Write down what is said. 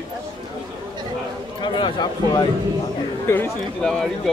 Kámẹ́rà ṣá pọ̀ báyìí, oríṣiríṣi la máa rí jọ.